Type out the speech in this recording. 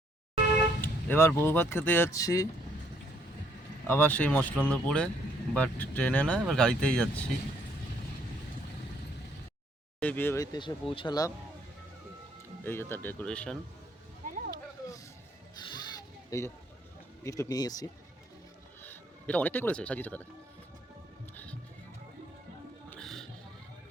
এবার বৌভাত খেতে যাচ্ছি আবার সেই মছলন্দপুরে, বাট ট্রেনে না, এবার গাড়িতেই যাচ্ছি। এই বিয়ে বাড়িতে এসে পৌঁছালাম। এই যে তার ডেকোরেশন, এই যে গিফট নিয়ে এসেছি। এটা অনেকটাই করেছে, সাজিয়েছে তাহলে।